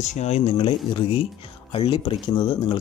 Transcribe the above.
തീർച്ചയായും നിങ്ങളെ ഇറുകി അള്ളിപ്പറിക്കുന്നത് നിങ്ങൾ.